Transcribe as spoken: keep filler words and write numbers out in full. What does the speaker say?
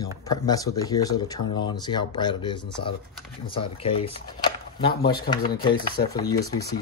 You know, mess with it here so it'll turn it on and see how bright it is inside of, inside the case. Not much comes in the case except for the U S B C.